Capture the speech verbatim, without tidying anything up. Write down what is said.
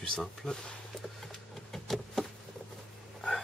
Plus simple.